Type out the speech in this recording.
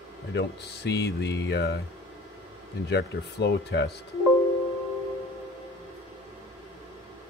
I don't see the injector flow test.